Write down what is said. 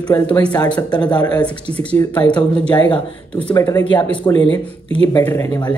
12 तो भाई 60-70 हज़ार, 60-65 थाउजेंड तक जाएगा, तो उससे बेटर है कि आप इसको ले लें, तो ये बेटर रहने वाला।